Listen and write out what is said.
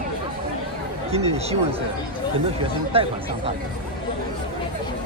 今天的新闻是很多学生贷款上大学。